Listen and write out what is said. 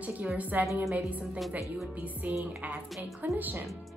Particular setting and maybe some things that you would be seeing as a clinician.